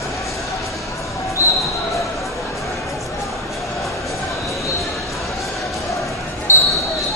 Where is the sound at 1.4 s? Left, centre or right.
Left.